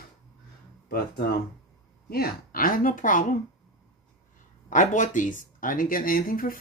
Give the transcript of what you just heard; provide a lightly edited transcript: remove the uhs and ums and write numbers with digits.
But, yeah, I have no problem. I bought these. I didn't get anything for